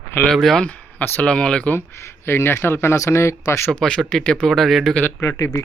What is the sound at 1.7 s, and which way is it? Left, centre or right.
Speech, left.